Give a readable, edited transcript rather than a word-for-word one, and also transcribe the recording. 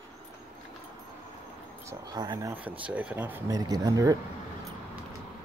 So high enough and safe enough for me to get under it.